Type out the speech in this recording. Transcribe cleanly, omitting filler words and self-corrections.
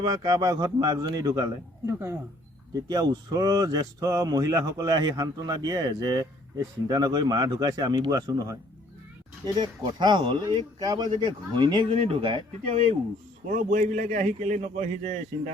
বা কাৰোবাৰ ঘৰত মাকজনী ঢুকালে, ঢুকায়, অ। তেতিয়া ওচৰৰ জ্যেষ্ঠ মহিলাসকলে আহি সান্তনা দিয়ে যে এই চিন্তা নকৰি, মা ঢুকাইছে, আমিবোৰ আছোঁ নহয়। এতিয়া কথা হ'ল, এই কাৰোবাৰ যেতিয়া ঘৈণীয়েকজনী ঢুকায়, তেতিয়া এই ওচৰৰ বোৱাৰীবিলাকে আহি কেলৈ নকয়হি যে চিন্তা।